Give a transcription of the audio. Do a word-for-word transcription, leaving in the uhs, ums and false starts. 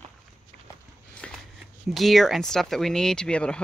gear and stuff that we need to be able to hook.